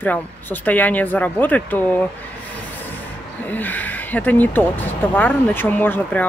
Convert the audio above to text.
Прям состояние заработать, то это не тот товар, на чем можно прям.